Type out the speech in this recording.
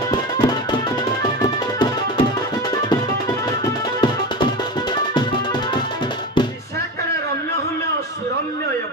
ଦିଶେ କେଡ଼େ ରମ୍ୟ ହମ୍ୟ ସୁରମ୍ୟ ଏ।